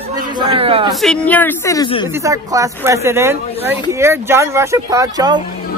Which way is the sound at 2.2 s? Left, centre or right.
Centre.